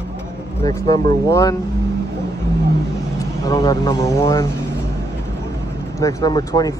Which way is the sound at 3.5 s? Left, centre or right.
Centre.